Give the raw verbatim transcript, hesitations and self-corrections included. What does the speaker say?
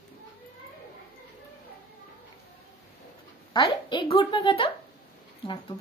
अरे एक घूंट में खत्म। आप तो।